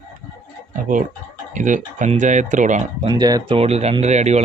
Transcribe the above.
അപ്പോൾ ഇത് പഞ്ചായത്ത് റോഡാണ്. പഞ്ചായത്ത് റോഡിൽ 2.5 അടിയോളം.